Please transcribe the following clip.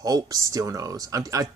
Hope still knows. I